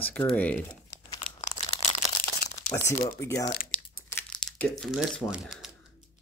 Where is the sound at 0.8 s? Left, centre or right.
Left.